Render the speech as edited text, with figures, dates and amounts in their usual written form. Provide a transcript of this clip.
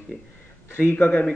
के। 3 का केमिकल।